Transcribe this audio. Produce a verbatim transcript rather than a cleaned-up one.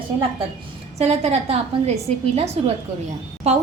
असे लागतात. चला तर आता आपण रेसिपीला सुरुवात करूया. पाहू.